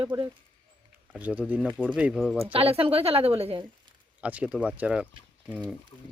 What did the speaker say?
পড়ে। আর যতদিন না পড়বে এইভাবে বাচ্চা কালেকশন করে চালাতে বলেছেন। আজকে তো বাচ্চারা।